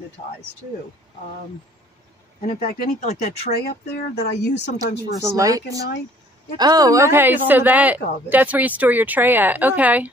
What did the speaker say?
Magnetized too. And in fact, anything like that tray up there that I use sometimes for a snack at night. Oh, okay. So that's where you store your tray at. Yeah. Okay.